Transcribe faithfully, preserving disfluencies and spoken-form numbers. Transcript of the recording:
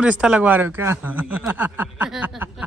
रिश्ता लगवा रहे हो क्या?